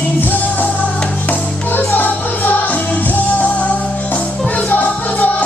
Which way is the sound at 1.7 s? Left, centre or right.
Left.